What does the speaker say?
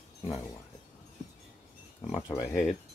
No way. Not much of a head.